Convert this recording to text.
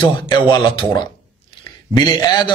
Ee waa la tuura bini aadam.